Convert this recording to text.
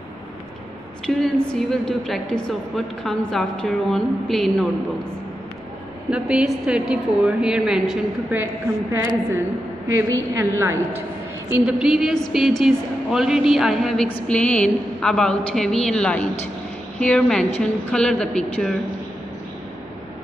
Students, you will do practice of what comes after on plain notebooks. Now page 34, here mentioned comparison heavy and light. In the previous pages already I have explained about heavy and light. Here mentioned color the picture.